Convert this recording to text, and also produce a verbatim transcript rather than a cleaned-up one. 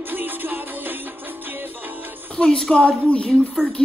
Please God, will you forgive us? Please God, will you forgive